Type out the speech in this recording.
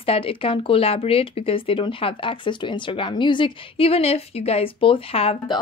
That it can't collaborate because they don't have access to Instagram Music, even if you guys both have the